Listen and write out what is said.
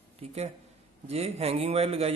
ठीक है, ये हैंगिंग वायर लगाई।